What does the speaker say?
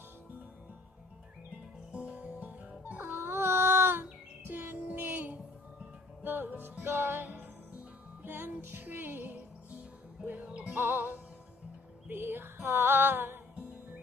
Underneath those garden trees, we'll all be high.